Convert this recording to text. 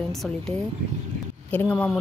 சொல்லிட்டு. இருங்கம்மா.